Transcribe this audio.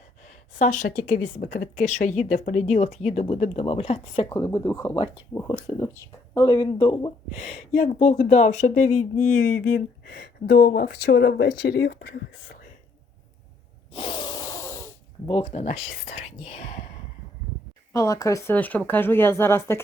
Саша тільки візьме квитки, що їде, в понеділок їду, будемо домовлятися, коли будемо ховати мого синочка. Але він вдома. Як Бог дав, що 9 днів і він вдома, вчора ввечері його привезли. Бог на нашій стороні. Балакаю з синочком, кажу, я зараз так.